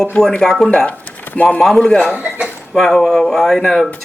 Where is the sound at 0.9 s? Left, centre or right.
Left.